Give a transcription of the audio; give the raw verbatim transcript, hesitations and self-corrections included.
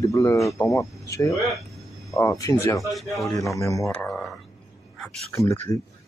بال tomate شي آه فين زيادة. سمحوا لي، la mémoire حبس، كملت لي.